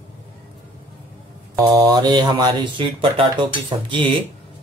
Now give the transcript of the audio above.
और ये हमारी स्वीट पोटैटो की सब्जी।